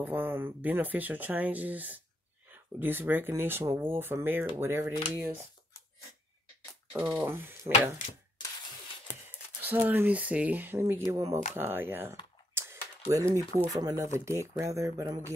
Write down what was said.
Beneficial changes, this recognition, reward for merit, whatever it is. Yeah. So let me see. Let me get one more card, y'all. Well, let me pull from another deck rather, but I'm gonna get.